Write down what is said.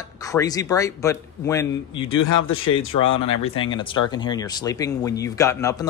Crazy bright, but when you do have the shades drawn and everything and it's dark in here and you're sleeping, when you've gotten up in the